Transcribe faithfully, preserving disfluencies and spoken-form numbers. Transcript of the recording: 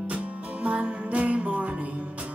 Monday morning.